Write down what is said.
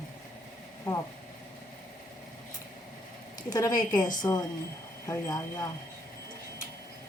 Sarap. Ito na may Quezon. Sariaya.